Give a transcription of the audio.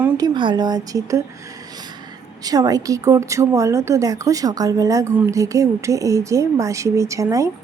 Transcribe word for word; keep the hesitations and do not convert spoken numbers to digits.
মোটামুটি ভালো আছি। তো সবাই কি করছো বলো তো? দেখো, সকালবেলা ঘুম থেকে উঠে এই যে বাসি বিছানায়।